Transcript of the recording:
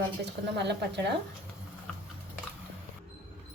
కలిపేసుకుందాం అల్లం పచ్చడి.